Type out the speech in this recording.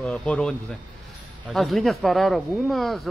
Por ônibus, né? As linhas pararam algumas?